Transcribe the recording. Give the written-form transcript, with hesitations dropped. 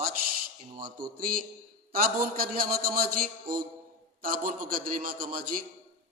Watch in 1, 2, 3. Tabon ka diha, mga kamagic, o tabon pud ka diri, mga kamagic.